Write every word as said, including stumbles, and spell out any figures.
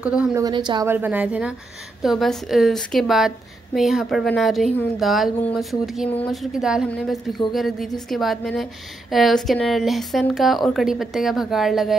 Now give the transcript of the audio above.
को तो हम लोगों ने चावल बनाए थे ना, तो बस उसके बाद मैं यहाँ पर बना रही हूँ दाल मूंग मसूर की। मूंग मसूर की दाल हमने बस भिगो के रख दी थी। उसके बाद मैंने उसके अंदर लहसुन का और कड़ी पत्ते का भगाड़ लगाया।